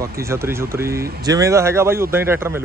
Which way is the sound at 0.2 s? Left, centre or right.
Centre.